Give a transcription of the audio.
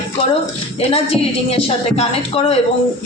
করো, এনার্জি রিডিংয়ের সাথে কানেক্ট করো এবং।